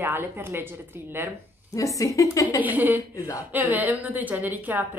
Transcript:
Ideale per leggere thriller. Sì, esatto. E è uno dei generi che apprezzo.